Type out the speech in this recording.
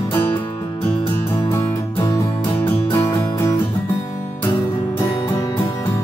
(no speech)